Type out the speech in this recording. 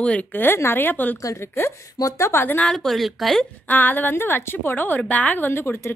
இருக்குது. நிறைய பொருட்கள் இருக்குது. மொத்தம் 14 பொருட்கள். அதை வந்து வச்சு போட ஒரு பேக் வந்து கொடுத்துருக்காங்க.